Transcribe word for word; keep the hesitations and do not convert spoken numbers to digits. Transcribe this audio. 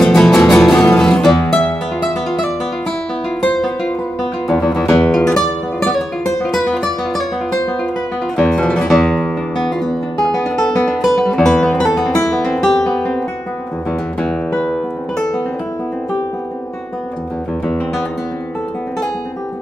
(no speech)